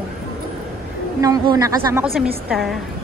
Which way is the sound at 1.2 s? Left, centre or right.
Centre.